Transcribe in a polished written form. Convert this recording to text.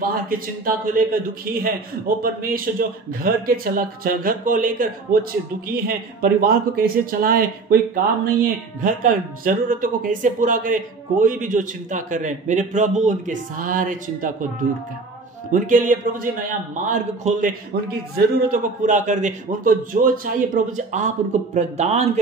परिवार की चिंता को लेकर दुखी है, ओ परमेश्वर जो घर को लेकर वो दुखी है, परिवार को कैसे चलाए, कोई काम नहीं है, घर का जरूरतों को कैसे पूरा करे, कोई भी जो चिंता कर रहे हैं, मेरे प्रभु उनके सारे चिंता को दूर कर। उनके लिए प्रभु जी नया मार्ग खोल दे, उनकी जरूरतों को पूरा कर दे, उनको जो चाहिए प्रभु जी आप उनको प्रदान।